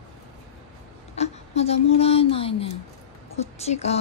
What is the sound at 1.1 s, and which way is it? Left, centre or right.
Speech, centre.